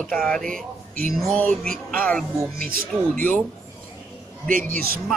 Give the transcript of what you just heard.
Notare i nuovi album in studio degli.